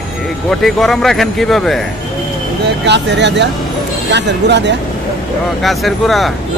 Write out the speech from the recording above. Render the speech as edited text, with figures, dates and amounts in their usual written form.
এই গটি গরম রাখেন কিভাবে? গাছের দেয়া, গাছের গুঁড়া দেয়া। ও, গাছের গুঁড়া।